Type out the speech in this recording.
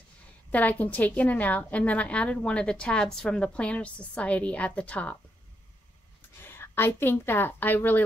that I can take in and out, and then I added one of the tabs from the Planner Society at the top. I think that I really